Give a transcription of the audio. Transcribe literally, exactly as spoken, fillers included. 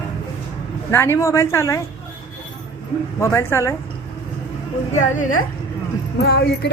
नानी, mobile चालू आहे, mobile चालू आहे. मुलगी आली ना मग इकडे.